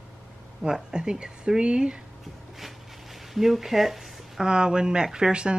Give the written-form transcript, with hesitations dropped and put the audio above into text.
What, I think 3 new kits when MacPherson